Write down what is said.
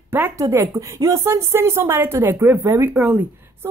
Back to their, you're sending somebody to their grave very early. So.